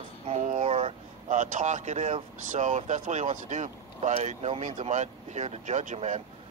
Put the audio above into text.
more talkative. So if that's what he wants to do, by no means am I here to judge him, man.